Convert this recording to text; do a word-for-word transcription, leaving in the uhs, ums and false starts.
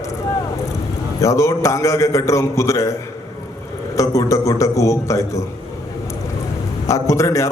ಯಾವುದೋ ಟಾಂಗಾಗೆ ಕಟ್ಟಿರೋ ಒಂದು ಕುದುರೆ ಟಕ್ಕು ಟಕ್ಕು ಟಕ್ಕು ಹೋಗ್ತಾ ಇತ್ತು. ಆ ಕುದುರೆನ ಯಾರೋ.